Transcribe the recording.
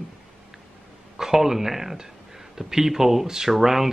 Colonnade. The people surround.